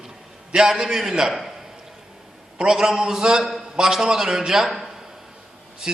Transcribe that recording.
Değerli müminler, programımızı başlamadan önce.